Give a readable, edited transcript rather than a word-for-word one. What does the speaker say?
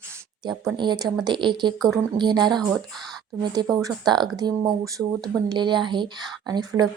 ते आपण याच्यामध्ये एक एक करून घेणार आहोत. तुम्ही ते पाहू शकता, अगदी मऊसूत बनलेले आहे आणि फ्लफी.